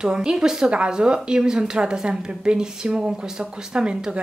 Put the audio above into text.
In questo caso io mi sono trovata sempre benissimo con questo accostamento che